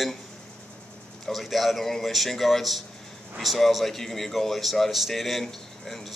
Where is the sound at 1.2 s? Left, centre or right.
Centre.